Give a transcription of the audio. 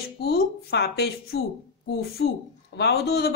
कू, फा पेश फू, कुफू। वाव दो।